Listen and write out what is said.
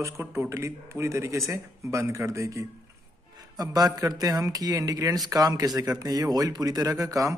उसको टोटली पूरी तरीके से बंद कर देगी। अब बात करते हैं हम कि ये इंग्रेडिएंट्स काम कैसे करते हैं, ये ऑयल पूरी तरह का काम।